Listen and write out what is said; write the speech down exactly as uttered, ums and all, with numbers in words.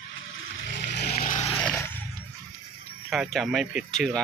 ถ้าจำไม่ผิดชื่อร้าน